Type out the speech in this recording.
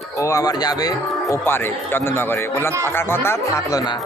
ও আবার যাবে ওপারে চন্দননগরে। বললাম থাকার কথা, থাকলো না।